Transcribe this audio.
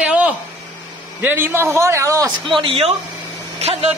了，连你妈花了咯，什么理由？看到。